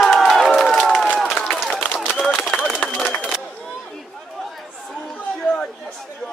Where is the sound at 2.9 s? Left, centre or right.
Centre.